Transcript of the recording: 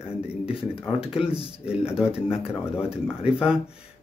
And indefinite articles، الأدوات النكرة وأدوات المعرفة.